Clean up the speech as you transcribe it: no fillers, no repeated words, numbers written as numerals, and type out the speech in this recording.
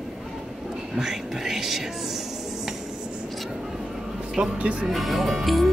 My precious. Stop kissing the door.